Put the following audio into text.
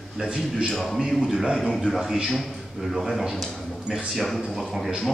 La ville de Gérardmer au-delà et donc de la région Lorraine en général. Donc merci à vous pour votre engagement.